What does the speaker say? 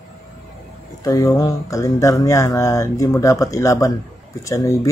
Ito yung kalendar niya na hindi mo dapat ilaban. Petsa 9.